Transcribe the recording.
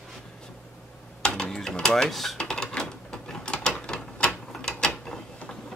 I'm going to use my vise.